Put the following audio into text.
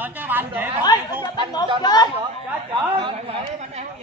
Banh một.